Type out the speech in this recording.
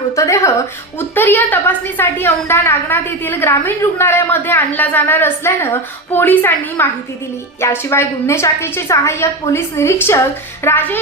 मृतदेह उत्तरीय तपासणीसाठी औंढा नागनाथ येथील ग्रामीण रुग्णालयामध्ये आणला जाणार असल्यानं पोलिसांनी माहिती दिली. याशिवाय गुन्हे शाखेचे सहाय्यक पोलीस निरीक्षक राजेश.